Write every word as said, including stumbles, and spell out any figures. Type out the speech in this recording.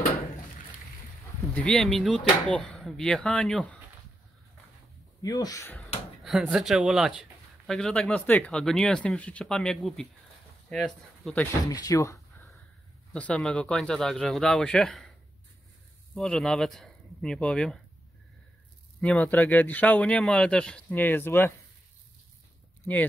Dwie minuty po wjechaniu już zaczęło lać. Także tak na styk, a goniłem z tymi przyczepami jak głupi. Jest, tutaj się zmieściło do samego końca, także udało się. Może nawet, nie powiem. Nie ma tragedii. Szału nie ma, ale też nie jest złe. Nie jest.